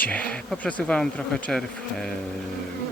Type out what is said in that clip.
Poprzesuwałem trochę czerw.